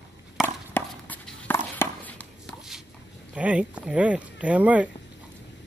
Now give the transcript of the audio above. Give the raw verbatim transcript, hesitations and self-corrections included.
Bank, yeah, damn right.